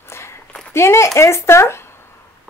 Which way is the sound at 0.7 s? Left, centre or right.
Left.